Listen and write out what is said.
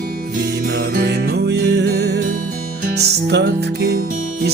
Війна руйнує статки і